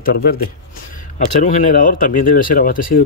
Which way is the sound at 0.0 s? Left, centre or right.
Left.